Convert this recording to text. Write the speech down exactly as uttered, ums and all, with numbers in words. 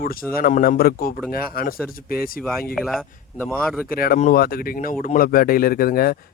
பிடிச்சிருந்தா நம்ம நம்பருக்கு கூப்பிடுங்க, அனுசரித்து பேசி வாங்கிக்கலாம். இந்த மாடு இருக்கிற இடம்னு பார்த்துக்கிட்டிங்கன்னா உடுமலைப்பேட்டையில் இருக்குதுங்க.